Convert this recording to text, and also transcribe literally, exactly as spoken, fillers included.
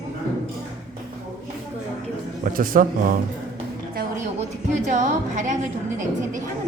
이거 여기 맞췄어? 어. 자, 우리 요거 디퓨저 발향을 돕는 액체인데 향은.